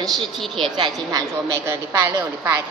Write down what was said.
城市梯田在金潭说，每个礼拜六、礼拜。